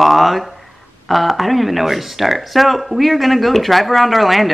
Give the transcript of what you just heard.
Vlog. I don't even know where to start. So we are gonna go drive around Orlando.